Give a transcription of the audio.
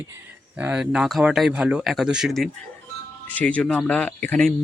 না খাওয়াটাই ভালো একাদশীর দিন। সেই জন্য আমরা এখানেই।